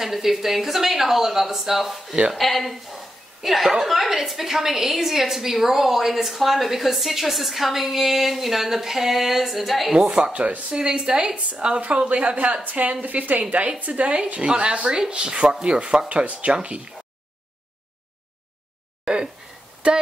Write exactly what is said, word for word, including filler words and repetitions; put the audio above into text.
ten to fifteen, because I'm eating a whole lot of other stuff. Yeah. And, you know, at the moment it's becoming easier to be raw in this climate because citrus is coming in, you know, and the pears and dates. More fructose. See these dates? I'll probably have about ten to fifteen dates a day. Jeez. On average. Fruct- you're a fructose junkie. Day.